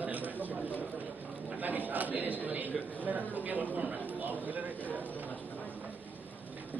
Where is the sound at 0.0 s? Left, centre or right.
Right.